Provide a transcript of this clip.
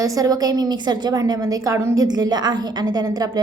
सर्व काही मी मिक्सरच्या भांड्यामध्ये काढून घेतलेलं आहे आणि त्यानंतर आपल्याला.